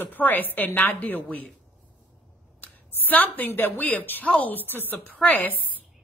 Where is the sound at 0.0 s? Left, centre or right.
Left.